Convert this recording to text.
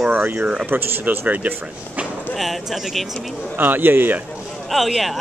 Or are your approaches to those very different? To other games, you mean? Yeah. Oh, yeah.